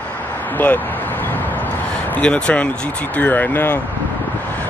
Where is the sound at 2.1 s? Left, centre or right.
Centre.